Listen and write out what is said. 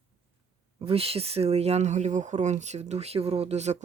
Вищі сили, янголів-охоронців, духів роду.